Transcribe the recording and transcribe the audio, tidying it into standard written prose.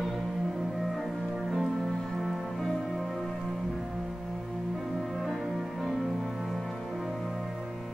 (no speech)